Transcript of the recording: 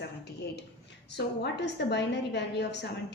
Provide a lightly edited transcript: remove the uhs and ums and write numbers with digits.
78. So what is the binary value of 78?